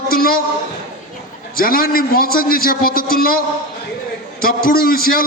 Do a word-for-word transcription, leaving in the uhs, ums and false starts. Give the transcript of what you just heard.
పద్ధతుల్లో, జనాన్ని మోసం చేసే పద్ధతుల్లో తప్పుడు విషయాలు.